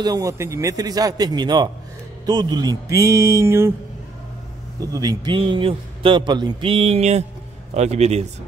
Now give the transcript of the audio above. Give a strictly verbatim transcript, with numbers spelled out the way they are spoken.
Um atendimento, ele já termina, ó. Tudo limpinho. Tudo limpinho. Tampa limpinha. Olha que beleza.